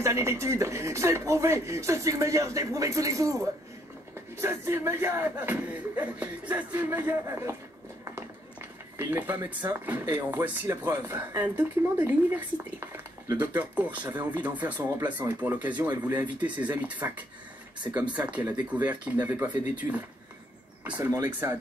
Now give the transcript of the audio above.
Années d'études. Je l'ai prouvé. Je suis le meilleur, je l'ai prouvé tous les jours. Je suis le meilleur. Je suis le meilleur. Il n'est pas médecin, et en voici la preuve. Un document de l'université. Le docteur Ourch avait envie d'en faire son remplaçant, et pour l'occasion, elle voulait inviter ses amis de fac. C'est comme ça qu'elle a découvert qu'il n'avait pas fait d'études. Seulement Lexa a